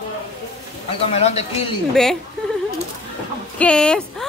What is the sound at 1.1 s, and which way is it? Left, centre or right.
Speech, centre.